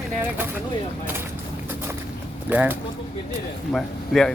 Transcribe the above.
เดี๋ยว มาเรียก